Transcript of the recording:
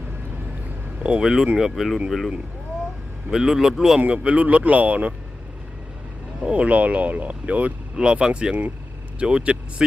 โอ้วัยรุ่นครับวัยรุ่นวัยรุ่น วัยรุ่นรถร่วมครับวัยรุ่นรถหล่อเนาะ โอ้รอรอรอเดี๋ยวรอฟังเสียง JO 7C